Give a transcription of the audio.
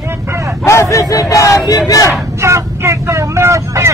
ဖက်ဆစ်စစ်တပ်အမြစ်ပြတ်။ Justice ကို must.